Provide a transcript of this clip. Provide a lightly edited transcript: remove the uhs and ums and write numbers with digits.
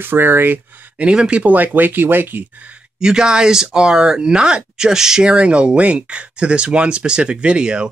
Frary, and even people like Wakey Wakey. You guys are not just sharing a link to this one specific video.